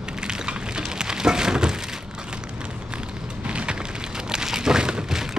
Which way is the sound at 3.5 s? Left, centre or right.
Right.